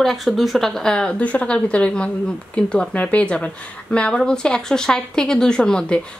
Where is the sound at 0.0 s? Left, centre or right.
Centre.